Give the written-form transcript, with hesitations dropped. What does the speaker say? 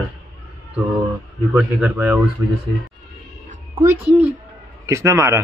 तो रिकॉर्ड नहीं कर पाया उस वजह से। कुछ नहीं। किसने मारा?